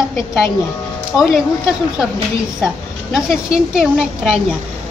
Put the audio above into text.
Pestañas. Hoy le gusta su sonrisa, no se siente una extraña.